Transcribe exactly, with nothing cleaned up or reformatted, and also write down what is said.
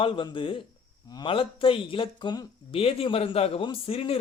வந்து மலத்தை இழக்கும் பேதி மருந்தாகவும் சிறுநீர்.